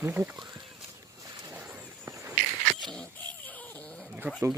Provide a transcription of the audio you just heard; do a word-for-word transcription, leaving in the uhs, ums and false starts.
หก ครับตัว